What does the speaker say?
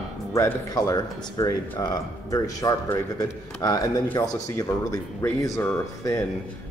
red color. It's very, very sharp, very vivid. And then you can also see you have a really razor thin